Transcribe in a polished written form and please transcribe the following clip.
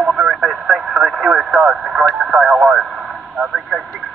All the very best. Thanks for the QSO. It's been great to say hello. VK6.